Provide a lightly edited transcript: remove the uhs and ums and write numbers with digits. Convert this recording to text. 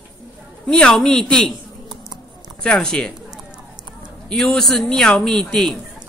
尿嘧啶，这样写，U 是尿嘧啶。